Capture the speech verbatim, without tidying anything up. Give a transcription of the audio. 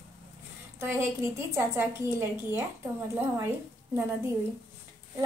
तो यह कृति चाचा की लड़की है, तो मतलब हमारी ननद ही हुई।